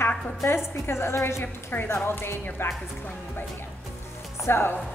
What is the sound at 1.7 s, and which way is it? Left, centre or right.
A woman's voice, left.